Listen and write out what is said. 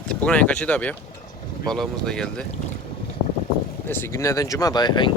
Bugün ayın kaçıydı abi ya? Balığımız da geldi. Neyse, günlerden cuma da ayın.